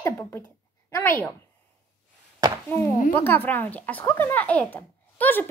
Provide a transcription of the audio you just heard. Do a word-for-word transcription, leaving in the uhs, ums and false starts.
Попыть на моем. Ну, mm-hmm. пока в раунде. А сколько на этом? Тоже.